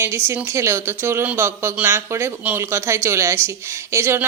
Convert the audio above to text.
Medicine খেলেও। তো চলুন বকবক না করে মূল কথায় চলে আসি। এজন্য।